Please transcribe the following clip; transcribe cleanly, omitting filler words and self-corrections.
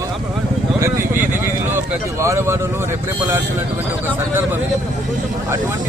ప్రతి వీధి వీధిలో, ప్రతి వాడవాడలో రెపరెపలాడుతున్నటువంటి ఒక సందర్భం. అటువంటి.